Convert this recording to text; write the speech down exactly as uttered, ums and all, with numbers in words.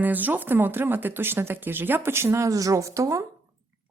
З жовтим отримати точно такий же. Я починаю з жовтого.